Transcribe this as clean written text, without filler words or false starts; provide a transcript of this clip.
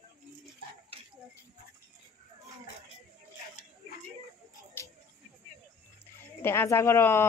Te aja gorong.